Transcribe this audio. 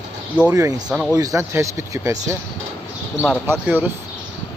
Yoruyor insanı. O yüzden tespit küpesi. Bunları takıyoruz.